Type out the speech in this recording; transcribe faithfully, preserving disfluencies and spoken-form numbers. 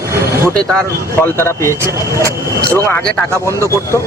ভোটে তার ফল তারা পেয়েছে এবং আগে টাকা বন্ধ করতো।